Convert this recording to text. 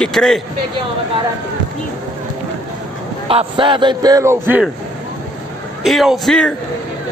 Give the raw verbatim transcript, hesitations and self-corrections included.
Que crê. A fé vem pelo ouvir. E ouvir.